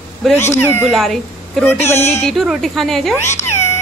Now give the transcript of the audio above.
बोले गुन्नू बुला रही कि रोटी बन गई टीटू, रोटी खाने आ जाओ।